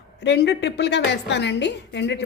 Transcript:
రెండు ట్రిప్పులుగా వేస్తానండి. రెండు.